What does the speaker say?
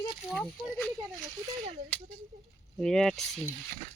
Virat scene.